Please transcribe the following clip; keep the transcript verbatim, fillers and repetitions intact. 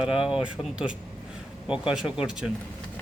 তারা অসন্তোষ প্রকাশও করছেন।